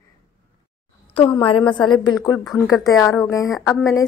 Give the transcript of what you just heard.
तो हमारे मसाले बिल्कुल भुनकर तैयार हो गए हैं। अब मैंने